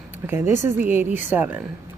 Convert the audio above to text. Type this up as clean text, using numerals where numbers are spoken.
Okay, this is the 87.